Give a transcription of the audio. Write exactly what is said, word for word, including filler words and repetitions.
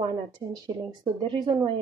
One at ten shillings. So the reason why